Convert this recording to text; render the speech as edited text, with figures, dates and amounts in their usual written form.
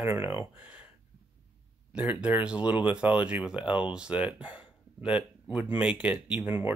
I don't know. There's a little mythology with the elves that would make it even more